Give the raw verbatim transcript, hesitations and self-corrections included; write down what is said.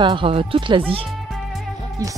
Par euh, toute l'Asie. Ils